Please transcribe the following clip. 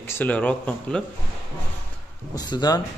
Ikki слой rotman qilib, ustidan.